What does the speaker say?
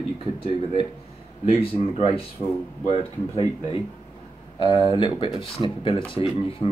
You could do with it, losing the graceful word completely, a little bit of snippability, and you can